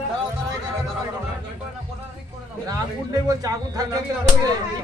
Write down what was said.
আগুন নেই বলছে, আগুন থাকলে।